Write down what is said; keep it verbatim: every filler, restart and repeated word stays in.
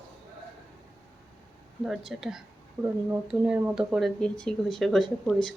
দরজাটা পুরো নতুনের মতো করে দিয়েছি, ঘষে ঘষে পরিষ্কার।